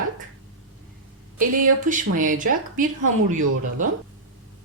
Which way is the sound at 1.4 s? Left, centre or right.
Right.